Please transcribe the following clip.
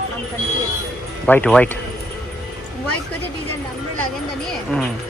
White, white. व्हाइटको चाहिँ design राम्रो लाग्यो नि त नि।